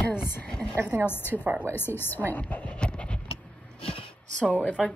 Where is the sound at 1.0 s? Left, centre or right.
Left.